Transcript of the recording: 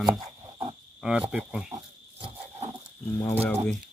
Hard pepper. Ma we ave.